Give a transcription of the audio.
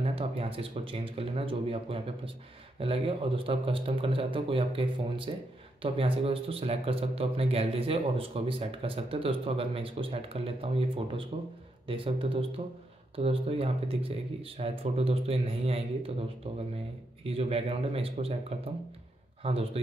है तो आप यहाँ से इसको चेंज कर लेना जो भी आपको यहाँ पे पसंद लगे। और दोस्तों आप कस्टम करना चाहते हो कोई आपके फ़ोन से तो आप यहाँ से दोस्तों सेलेक्ट कर सकते हो अपने गैलरी से और उसको भी सेट कर सकते हो। दोस्तों अगर मैं इसको सेट कर लेता हूँ ये फ़ोटोज़ को देख सकते हो दोस्तों, तो दोस्तों यहाँ पे दिख जाएगी शायद फ़ोटो दोस्तों ये नहीं आएगी। तो दोस्तों अगर मैं ये जो बैकग्राउंड है मैं इसको सेट करता हूँ, हाँ दोस्तों।